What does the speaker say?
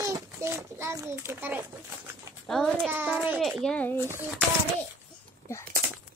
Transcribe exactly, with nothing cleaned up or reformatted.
Sedikit lagi kita tarik. Tarik, tarik guys. Kita tarik. Dah.